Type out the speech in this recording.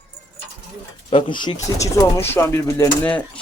Bakın şu ikisi çift olmuş. Şu an birbirlerine.